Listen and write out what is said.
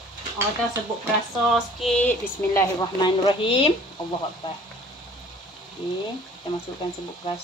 Orang kata serbuk perasa sikit. Bismillahirrahmanirrahim. Allahu Akbar. Okey, kita masukkan serbuk perasa.